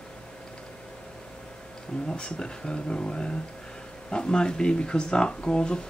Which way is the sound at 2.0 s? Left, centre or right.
Left.